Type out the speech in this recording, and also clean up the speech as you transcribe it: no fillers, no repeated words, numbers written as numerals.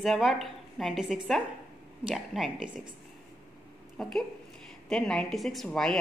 Are what? 96 are, yeah, 96. Okay, then 96y.